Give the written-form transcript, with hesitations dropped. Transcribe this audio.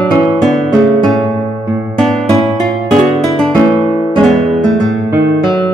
(no speech)